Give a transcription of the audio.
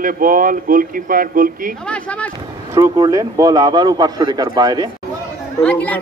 বল goalkeeper goal kick throw করলেন, বল আবারও পার্শ্বরেখার বাইরে।